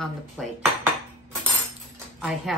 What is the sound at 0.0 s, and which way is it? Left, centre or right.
Speech, centre.